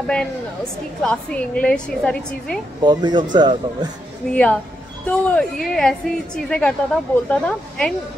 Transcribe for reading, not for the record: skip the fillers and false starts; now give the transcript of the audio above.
And उसकी classy English, ये सारी चीज़ें। बर्मिंघम से आया था मैं। या तो ये ऐसी चीज़ें करता था, बोलता था। एंड।